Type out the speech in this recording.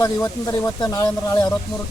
ಇವತ್ತಿಂದ ಇವತ್ತು, ನಾಳೆ ಅಂದ್ರೆ ನಾಳೆ 63.